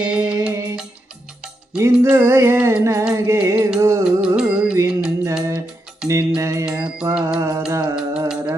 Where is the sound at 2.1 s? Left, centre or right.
Right.